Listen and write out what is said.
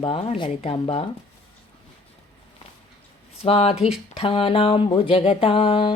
Lalitamba. స్వాధిష్టానాంబుజగతా.